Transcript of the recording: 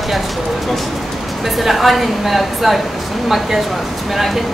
Makyaj da olabilir. Mesela annenin veya kız arkadaşının makyaj vardır. Hiç merak etme.